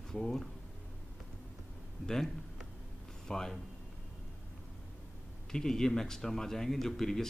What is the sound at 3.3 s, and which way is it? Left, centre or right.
Speech, centre.